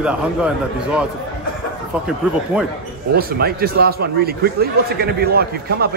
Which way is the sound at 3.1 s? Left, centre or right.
Right.